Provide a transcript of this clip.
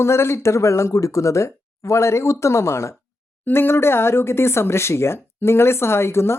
3.5 litre വെള്ളം കുടിക്കുന്നത് വളരെ ഉത്തമമാണ്. നിങ്ങളുടെ ആരോഗ്യത്തെ സംരക്ഷിക്കാൻ നിങ്ങളെ സഹായിക്കുന്ന